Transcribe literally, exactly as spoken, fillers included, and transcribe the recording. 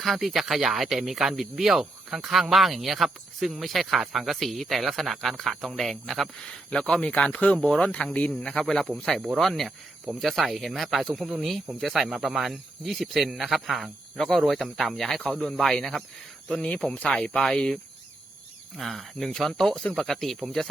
ข้างที่จะขยายแต่มีการบิดเบี้ยวข้างๆบ้างอย่างเงี้ยครับซึ่งไม่ใช่ขาดสังกะสีแต่ลักษณะการขาดทองแดงนะครับ แล้วก็มีการเพิ่มโบรอนทางดินนะครับ เวลาผมใส่โบรอนเนี่ยผมจะใส่เห็นไหมปลายทรงพุ่มตรงนี้ ผมจะใส่มาประมาณ ยี่สิบ เซนนะครับห่างแล้วก็โรยต่ำๆอย่าให้เขาโดนใบนะครับต้นนี้ผมใส่ไป อ่าหนึ่งช้อนโต๊ะซึ่งปกติผมจะ